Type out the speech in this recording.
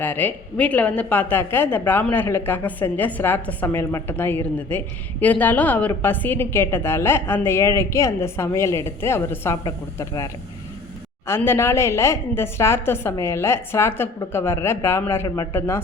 வீட்டில் வந்து பார்த்தாக்க இந்த பிராமணர்களுக்காக செஞ்ச சிரார்த்த சமையல் மட்டும்தான் இருந்தது. இருந்தாலும் அவர் பசின்னு கேட்டதால் அந்த ஏழைக்கு அந்த சமையல் எடுத்து அவர் சாப்பிட கொடுத்துட்றாரு. அந்த நாளையில் இந்த சிரார்த்த சமையலை சிரார்த்தம் கொடுக்க வர்ற பிராமணர்கள் மட்டும்தான்.